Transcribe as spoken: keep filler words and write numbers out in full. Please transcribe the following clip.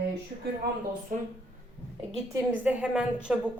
Şükür hamdolsun. Gittiğimizde hemen çabuk.